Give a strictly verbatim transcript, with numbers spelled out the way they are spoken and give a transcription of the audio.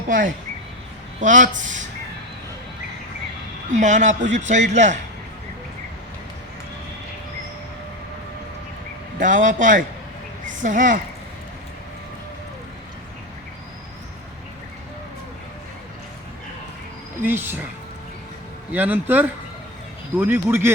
पाय. पाच. मान अपोजिट साईडला. डावा पाय. सहा. विश्राम. यानंतर दोन्ही गुडघे.